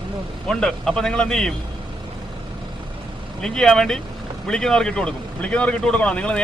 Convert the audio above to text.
ഉണ്ട്. അപ്പൊ നിങ്ങൾ എന്ത് ചെയ്യും? ലിങ്ക് ചെയ്യാൻ വേണ്ടി വിളിക്കുന്നവർക്ക് ഇട്ട് കൊടുക്കും. വിളിക്കുന്നവർക്ക് ഇട്ട് കൊടുക്കണോ? നിങ്ങൾ?